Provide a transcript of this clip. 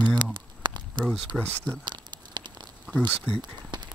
Male rose-breasted grosbeak.